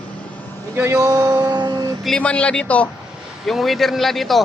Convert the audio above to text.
Medyo yung klima nila dito, yung weather nila dito.